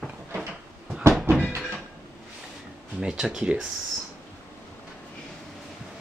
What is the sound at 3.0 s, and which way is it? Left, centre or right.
Speech, centre.